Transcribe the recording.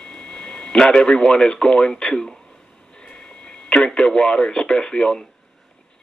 Not everyone is going to drink their water, especially on